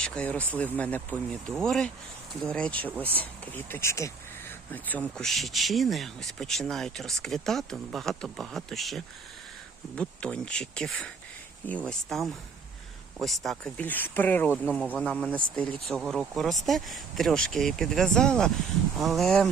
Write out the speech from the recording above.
І росли в мене помідори. До речі, ось квіточки на цьому кущичини ось починають розквітати. Багато-багато ще бутончиків. І ось там, ось так, в більш природному вона в мене стилі цього року росте. Трошки її підв'язала, але.